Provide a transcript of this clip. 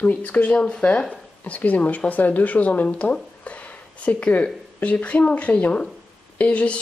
Oui, ce que je viens de faire, excusez-moi, je pensais à deux choses en même temps, c'est que j'ai pris mon crayon et j'ai